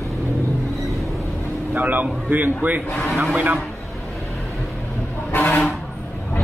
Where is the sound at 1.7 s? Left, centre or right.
Right.